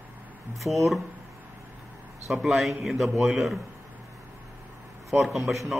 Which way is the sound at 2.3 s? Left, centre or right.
Centre.